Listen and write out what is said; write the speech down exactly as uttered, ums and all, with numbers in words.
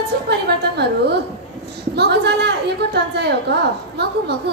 छु परिवर्तनहरू मखु मजाला एको टन्चाइ हो क। मखु मखु।